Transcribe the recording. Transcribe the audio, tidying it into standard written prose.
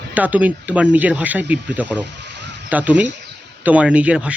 তা তুমি তোমার নিজের ভাষায় বিবৃত করো। তা তুমি তোমার নিজের ভাষায়।